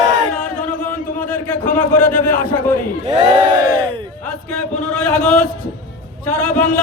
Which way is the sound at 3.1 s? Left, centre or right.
Centre.